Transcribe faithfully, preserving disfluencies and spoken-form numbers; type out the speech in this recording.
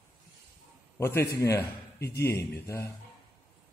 Вот этими идеями, да.